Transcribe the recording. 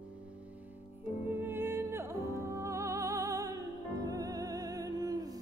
In allen.